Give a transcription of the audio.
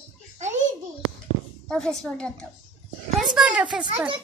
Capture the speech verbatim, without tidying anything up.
আমি দিই। তো ফেস পাউডার দাও, face powder, face powder.